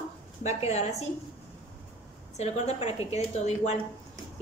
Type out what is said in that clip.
Va a quedar así. Se lo corta para que quede todo igual.